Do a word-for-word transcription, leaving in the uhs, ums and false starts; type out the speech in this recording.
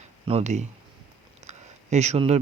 নদী। এই সুন্দর।